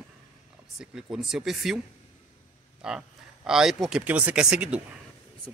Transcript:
Você clicou no seu perfil, tá? Aí por quê? Porque você quer seguidor.